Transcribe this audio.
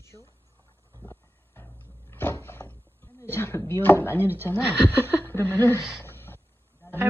미원을 많이 넣잖아. 그러면은.